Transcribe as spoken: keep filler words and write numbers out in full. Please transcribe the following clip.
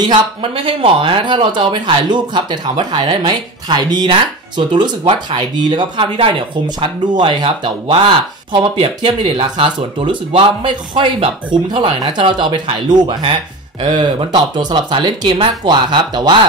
นี่ครับมันไม่ค่อยเหมาะนะถ้าเราจะเอาไปถ่ายรูปครับแต่ถามว่าถ่ายได้ไหมถ่ายดีนะส่วนตัวรู้สึกว่าถ่ายดีแล้วก็ภาพที่ได้เนี่ยคมชัดด้วยครับแต่ว่าพอมาเปรียบเทียบในเรทราคาส่วนตัวรู้สึกว่าไม่ค่อยแบบคุ้มเท่าไหร่นะถ้าเราจะเอาไปถ่ายรูปอะฮะเออมันตอบโจทย์สำหรับสายเล่นเกมมากกว่าครับแต่ว่า